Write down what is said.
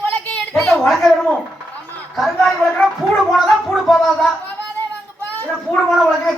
உலக்கை எடுத்து. என்ன உலக்க வேணுமோ? கருங்காலி உலக்கா பூடு போனதா பூடு போவாதா? போவாதே வாங்கப்பா. ஏன்னா பூடு போன உலக்கே.